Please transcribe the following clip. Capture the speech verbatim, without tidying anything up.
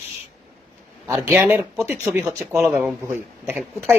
আর জ্ঞানের প্রতিচ্ছবি হচ্ছে কলম এবং বই। দেখেন কোথায়।